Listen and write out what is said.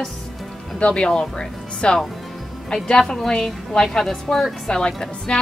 They'll be all over it. So I definitely like how this works. I like that it's